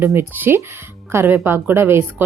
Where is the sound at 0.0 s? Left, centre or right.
Right.